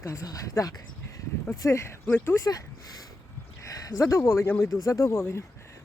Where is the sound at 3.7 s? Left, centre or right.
Left.